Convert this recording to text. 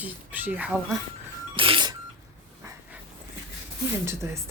Przyjechała. Nie wiem, czy to jest.